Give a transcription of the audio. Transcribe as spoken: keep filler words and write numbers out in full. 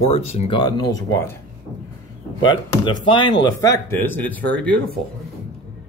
Quartz and God knows what. But the final effect is that it's very beautiful.